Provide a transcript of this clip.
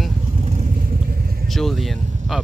Julian.